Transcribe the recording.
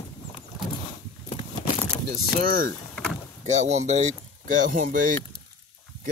Yes, sir. Got one, babe. Got one, babe.